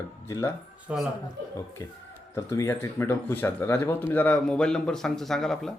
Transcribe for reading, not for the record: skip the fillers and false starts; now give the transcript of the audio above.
जिल्हा? सोलापूर. ओके, तर तुम्ही या ट्रीटमेंटवर खुश आहात. राजाभाऊ, तुम्ही जरा मोबाईल नंबर सांगाल आपला?